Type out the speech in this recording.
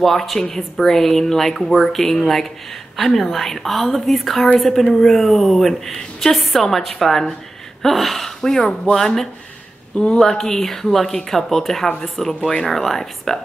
Watching his brain like working, like I'm gonna line all of these cars up in a row, and just so much fun. Oh, we are one lucky, lucky couple to have this little boy in our lives. But